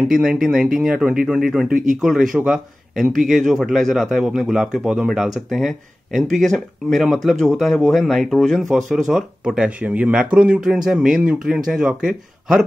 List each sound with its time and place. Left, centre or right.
0.1 s speech: centre
9.4 s speech: centre
9.7 s speech: right
10.6 s speech: centre